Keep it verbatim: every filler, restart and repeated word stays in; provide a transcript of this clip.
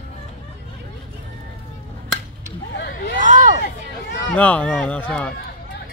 No, no, that's not.